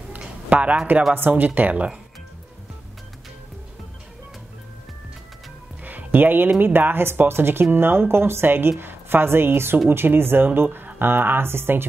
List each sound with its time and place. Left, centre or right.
0.5 s speech: right
1.1 s speech: right
5.9 s music: right
6.6 s a woman's voice: right